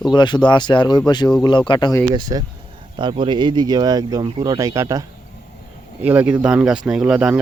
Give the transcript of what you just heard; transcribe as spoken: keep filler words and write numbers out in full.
ওগুলা শুধু আছে, আর ওই পাশে ওগুলাও কাটা হয়ে গেছে। তারপরে এইদিকেও একদম পুরোটাই কাটা। এগুলা কিন্তু ধান গাছ না, এগুলা ধান।